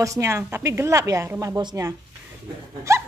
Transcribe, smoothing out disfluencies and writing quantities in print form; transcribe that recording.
Bosnya, tapi gelap ya rumah bosnya.